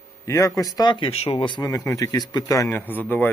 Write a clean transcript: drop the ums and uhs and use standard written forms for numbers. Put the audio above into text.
Якось так, якщо у вас виникнуть якісь питання, задавайте.